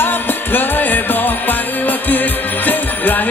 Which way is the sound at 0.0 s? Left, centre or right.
Left.